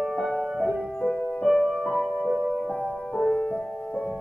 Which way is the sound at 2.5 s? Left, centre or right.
Left.